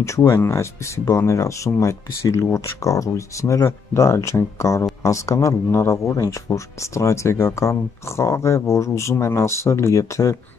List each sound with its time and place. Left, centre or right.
0.0 s speech: left